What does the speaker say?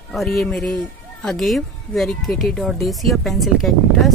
और ये मेरे अगेव वेरिकेटेड और देसी और पेंसिल कैक्टस।